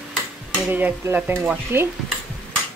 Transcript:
Mire, ya la tengo aquí.